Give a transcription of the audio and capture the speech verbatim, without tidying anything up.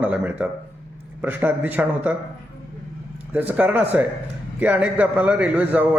मिळतात? प्रश्न अगदी छान होता. त्याचं कारण असं आहे की अनेकदा आपल्याला रेल्वे जावं.